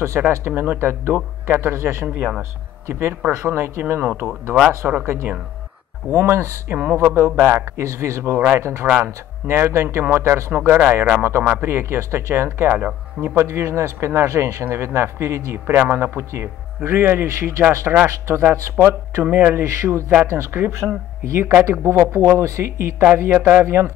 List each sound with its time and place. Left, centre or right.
0.0 s speech: right
2.0 s speech: right
2.9 s speech: right
13.3 s speech: right